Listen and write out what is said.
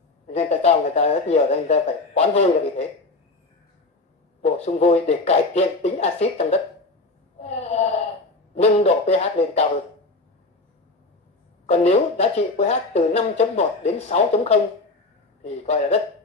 Nên tại sao người ta rất nhiều người ta phải bón vôi là vì thế. Bổ sung vôi để cải thiện tính axit trong đất, nâng độ pH lên cao hơn. Còn nếu giá trị pH từ 5.1 đến 6.0 thì gọi là đất.